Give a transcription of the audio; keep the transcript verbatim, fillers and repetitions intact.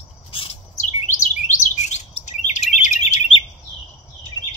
(no speech)